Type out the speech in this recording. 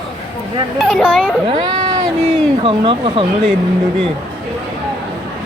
ไม่เลย เอ้ยนี่ของนกกับของลินดูดิ